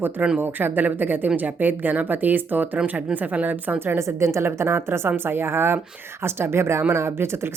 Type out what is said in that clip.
పుత్రన్ మోక్షార్థలభిత గతిం జపేత్ గణపతి స్తోత్రం షడ్వింశఫల సంవత్సరేణ సిద్ధించలభితనాత్ర సంశయః. అష్టభ్య బ్రాహ్మణాభ్య.